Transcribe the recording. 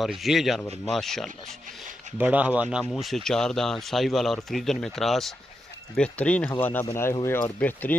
और ये जानवर माशाअल्लाह से बड़ा हवाना, मुंह से चार दांत, साहिवाल और फ्रीजन में क्रॉस, बेहतरीन हवाना बनाए हुए और बेहतरीन।